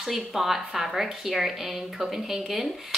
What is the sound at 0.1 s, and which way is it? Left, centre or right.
Speech, centre.